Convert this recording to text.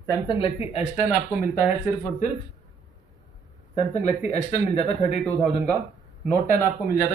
Samsung Galaxy S10 आपको मिलता है सिर्फ और सिर्फ, सैमसंग गैलेक्सी S10 मिल जाता है 32,000 का। नोट 10 आपको मिल जाता है।